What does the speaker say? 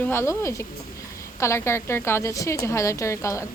ভালো। এই যে কালার ক্যারেক্টার কাজ আছে, এই যে হাইলাইটার কালার।